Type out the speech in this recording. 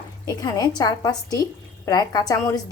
এখানে 4-5টি প্রায় কাঁচামরিচ।